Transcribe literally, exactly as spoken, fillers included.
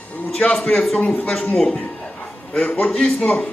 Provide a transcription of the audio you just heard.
Участвує в цьому флешмобі. Е, Бо дійсно.